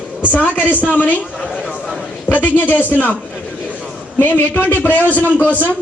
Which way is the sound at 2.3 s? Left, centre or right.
Left.